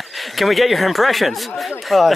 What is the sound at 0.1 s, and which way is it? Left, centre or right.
Speech, centre.